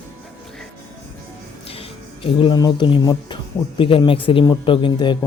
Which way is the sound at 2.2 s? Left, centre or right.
Left.